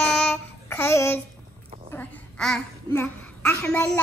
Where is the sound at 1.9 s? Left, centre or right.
Centre.